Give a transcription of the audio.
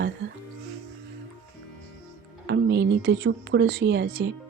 Are many তো চুপ করে শুয়ে আছে।